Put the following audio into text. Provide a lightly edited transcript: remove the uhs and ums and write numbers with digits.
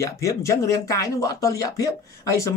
ភាពអញ្ចឹងរាងកាយហ្នឹងវាអត់តុល្យភាពហើយ។